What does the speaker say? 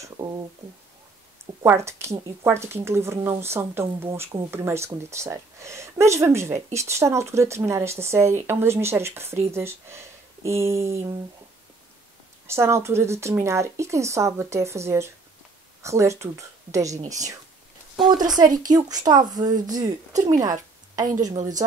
O quarto e quinto livro não são tão bons como o primeiro, segundo e terceiro. Mas vamos ver. Isto está na altura de terminar esta série. É uma das minhas séries preferidas e está na altura de terminar e quem sabe até reler tudo desde o início. Uma outra série que eu gostava de terminar em 2018.